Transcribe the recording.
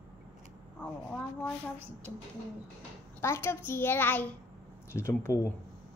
พ่อบอกว่าพ่อชอบสีชมพู ป้าชอบสีอะไร สีชมพู